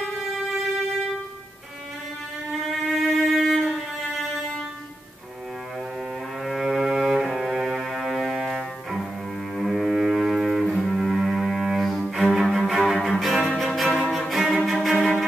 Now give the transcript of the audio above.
(no speech)